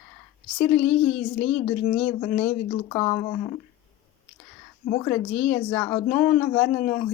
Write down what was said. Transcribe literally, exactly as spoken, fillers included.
Всі релігії злі й дурні, вони від лукавого. Бог радіє за одного наверненого.